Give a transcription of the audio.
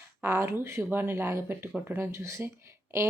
ఆరు శుభాన్ని లాగిపెట్టి కొట్టడం చూసి.